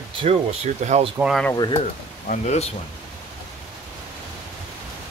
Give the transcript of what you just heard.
Two, we'll see what the hell's going on over here on this one.